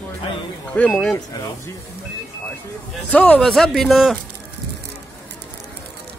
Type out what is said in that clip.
Goeiemorgen. Zo, we zijn binnen.